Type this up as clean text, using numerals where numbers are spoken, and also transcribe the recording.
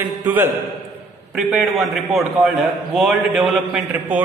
2012 prepared one report called World Development Report.